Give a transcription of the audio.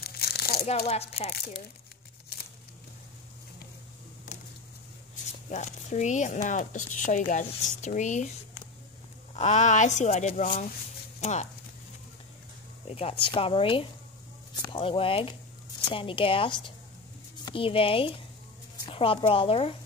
Alright, we got our last pack here. We got three. Now, just to show you guys, it's three. Ah, I see what I did wrong. We got Skarmory, Poliwag, Sandygast, Eevee, Crabrawler,